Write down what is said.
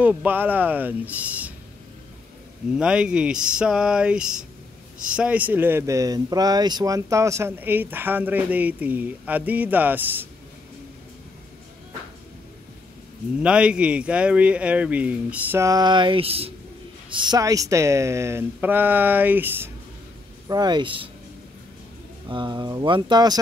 Balance. Nike size 11, price 1,880. Adidas. Nike Kyrie Irving size 10, price 1,000.